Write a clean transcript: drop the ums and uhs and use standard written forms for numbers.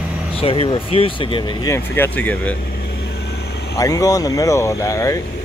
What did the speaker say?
So he refused to give it. He didn't forget to give it. I can go in the middle of that, right?